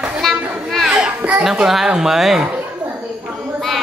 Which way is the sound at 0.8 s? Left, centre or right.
Centre.